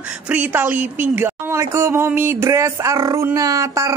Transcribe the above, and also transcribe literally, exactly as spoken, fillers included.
free tali pinggang. Assalamualaikum Homie, dress Aruna Tar.